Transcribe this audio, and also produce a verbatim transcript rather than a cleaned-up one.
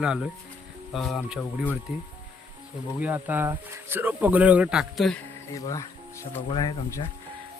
आलो आहे आमच्या उघडीवरती. सो बघूया आता, सर्व पगोल्या वगैरे टाकतोय. हे बघा, अशा पगोल्या आहेत आमच्या.